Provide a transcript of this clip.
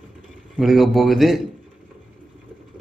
விழுக போகுது.